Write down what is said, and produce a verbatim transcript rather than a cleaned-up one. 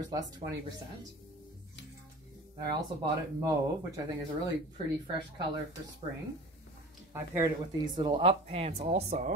Less twenty percent. I also bought it mauve, which I think is a really pretty fresh color for spring. I paired it with these little up pants also.